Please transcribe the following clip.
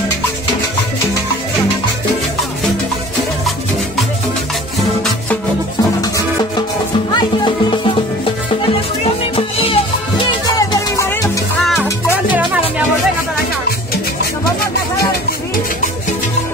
Ay, Dios mío, se me murió mi marido. ¿Quién quiere ser mi marido? Ah, levante la mano, mi amor, venga para acá. Nos vamos a casar al civil.